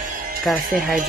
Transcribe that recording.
Gotta stay hydrated.